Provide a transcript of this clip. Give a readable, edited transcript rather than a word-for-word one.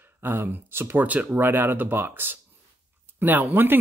Supports it right out of the box. Now, one thing